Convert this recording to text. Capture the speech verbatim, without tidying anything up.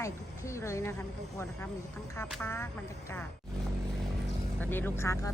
ทุกที่เลยนะคะไม่ต้องกลัวนะคะ มีทั้ง car park บรรยากาศ ตอนนี้ลูกค้าก็